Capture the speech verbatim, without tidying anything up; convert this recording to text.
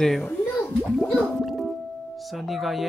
No, no. 써니가.